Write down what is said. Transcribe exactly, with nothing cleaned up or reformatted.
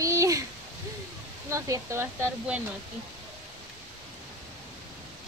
No sé, esto va a estar bueno aquí.